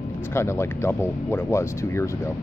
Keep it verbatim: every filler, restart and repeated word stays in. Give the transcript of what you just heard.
It's kind of like double what it was two years ago.